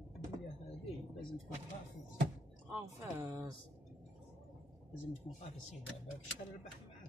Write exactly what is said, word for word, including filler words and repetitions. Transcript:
الدنيا هذه لازم تكون قافز. قافز. لازم تكون قافز سيدي، بالك شحال ربح معاك.